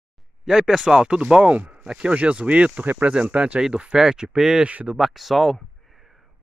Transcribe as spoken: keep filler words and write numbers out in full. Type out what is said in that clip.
E aí pessoal, tudo bom? Aqui é o Jesuíto, representante aí do Fert Peixe, do Bacsol.